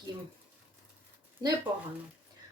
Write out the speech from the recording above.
Непогано.